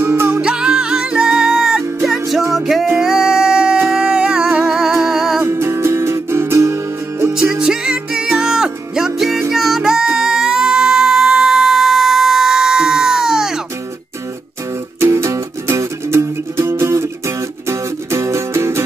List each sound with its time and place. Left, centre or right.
0.0 s music: right
0.4 s music: centre
5.4 s music: right
7.3 s music: centre
15.0 s music: right